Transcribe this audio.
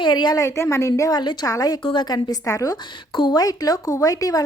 ఏరియాలో అయితే మన ఇండియా వాళ్ళు చాలా ఎక్కువగా కనిపిస్తారు. కువైట్లో కువైటీ వాళ్ళ.